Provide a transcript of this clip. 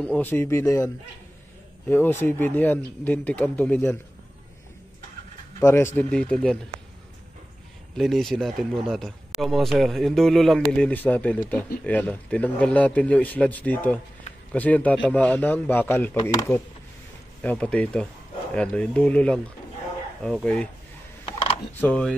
Yung OCB na yan. Yung OCB niyan, lintik ang dumi niyan. Pares din dito niyan. Linisin natin muna to. So, mga sir, yung dulo lang nilinis natin ito. Ayan o. Tinanggal natin yung sludge dito. Kasi yung tatamaan ng bakal pag ikot. Ayan, pati ito. Ayan o, yung dulo lang. Okay. So,